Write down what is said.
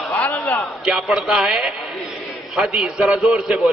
क्या पढ़ता है? हदीस। जरा जोर से बोले।